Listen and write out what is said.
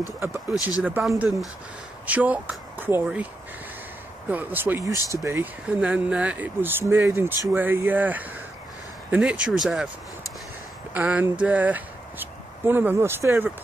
Which is an abandoned chalk quarry. No, that's what it used to be, and then it was made into a nature reserve. And it's one of my most favourite